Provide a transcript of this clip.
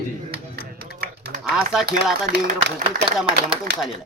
असा खेळ आता देवेंद्र फडणवीस त्याच्या माध्यमातून चाललेला आहे.